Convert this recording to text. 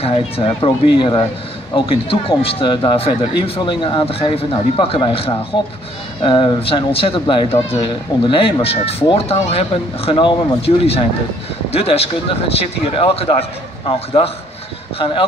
Proberen ook in de toekomst daar verder invullingen aan te geven. Nou, die pakken wij graag op. We zijn ontzettend blij dat de ondernemers het voortouw hebben genomen, want jullie zijn de deskundigen, zitten hier elke dag, gaan.